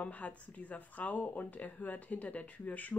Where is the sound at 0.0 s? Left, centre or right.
Left.